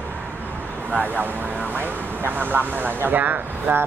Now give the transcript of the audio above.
Là dòng mấy 125 hay là Dạ là.